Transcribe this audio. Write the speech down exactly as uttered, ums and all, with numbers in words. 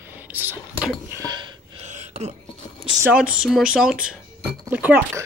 Come on. Salt, some more salt. The crock.